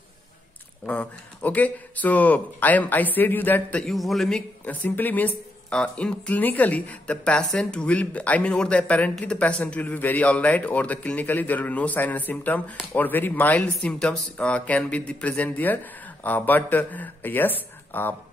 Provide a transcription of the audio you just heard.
Okay, so I said you that the euvolemic simply means in clinically the patient will, I mean, or the apparently the patient will be very alright, or the clinically there will be no sign and symptom, or very mild symptoms can be present there. But yes,